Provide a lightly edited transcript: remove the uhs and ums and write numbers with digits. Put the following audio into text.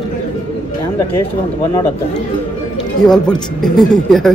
ಎಂದ ಟೇಸ್ಟ್ ಬಂತು ಬನ್ನೋಡತ್ತ. ಈ ಮಲ್ಪೊಡ್ಚಿ.